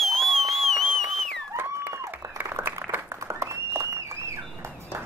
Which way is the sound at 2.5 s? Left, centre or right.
Right.